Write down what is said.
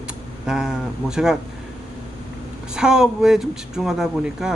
뭐 제가 사업에 좀 집중하다 보니까.